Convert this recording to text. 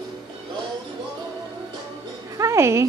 Hi.